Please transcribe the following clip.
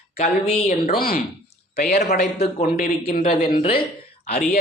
கல்வி என்றும் பெயர் படைத்து கொண்டிருக்கின்றதென்று அறிய.